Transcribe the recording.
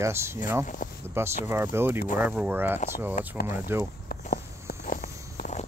Guess, you know, the best of our ability wherever we're at. So that's what I'm going to do.